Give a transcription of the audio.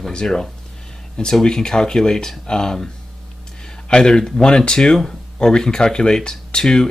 0. And so we can calculate either 1 and 2, or we can calculate 2